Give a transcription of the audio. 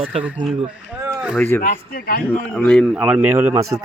হয়ে যাবে। আমি আমার মেয়ে হলে মাসুদ।